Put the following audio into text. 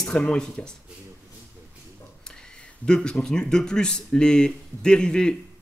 Extrêmement efficace. Je continue. De plus, les dérivés